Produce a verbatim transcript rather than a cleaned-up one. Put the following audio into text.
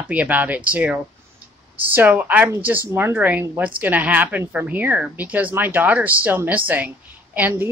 About it too. So I'm just wondering what's going to happen from here because my daughter's still missing. And these